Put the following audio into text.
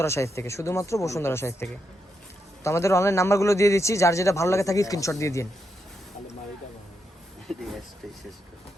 Size থেকে, শুধুমাত্র Bashundhara size থেকে। তো আমাদের অনলাইন নাম্বারগুলো দিয়ে দিচ্ছি, যার যেটা ভালো লাগে থাকে স্ক্রিনশট দিয়ে দিন। শেষ।